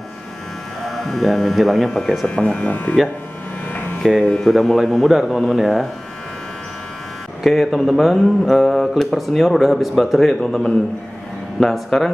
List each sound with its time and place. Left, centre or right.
0.8 s speech: centre
2.2 s speech: centre
3.7 s a sound: left
4.2 s a man's voice: centre
4.5 s speech: centre
7.4 s a man's voice: centre